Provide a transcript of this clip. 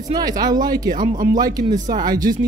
It's nice. I like it. I'm liking the side. I just need